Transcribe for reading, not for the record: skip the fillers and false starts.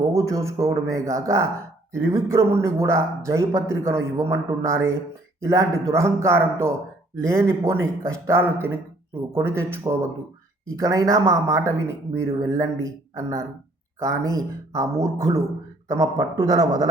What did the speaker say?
పోగు చేసుకోవడమే గాక త్రివిక్రముణ్ణి కూడా జయపత్రికను ఇవ్వమంటున్నారే. ఇలాంటి దురహంకారంతో లేనిపోని కష్టాలను కొని తెచ్చుకోవద్దు. ఇకనైనా మా మాట విని మీరు వెళ్ళండి అన్నారు. కానీ ఆ మూర్ఖులు తమ పట్టుదల వదల.